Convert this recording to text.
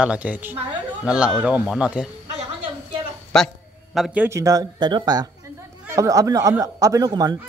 Là chị nó lão rồi món nào thế? Bay, nó chơi chuyện đó tại đó bà. Ở bên nó của mình.